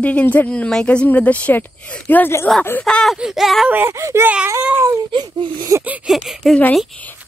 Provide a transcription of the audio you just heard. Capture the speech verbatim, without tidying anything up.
It inside my cousin brother's shirt. He was like, ah, ah, ah, ah. It was funny.